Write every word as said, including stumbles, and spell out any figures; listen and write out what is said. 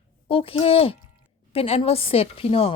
โอเค เป็นอันว่าเสร็จพี่น้อง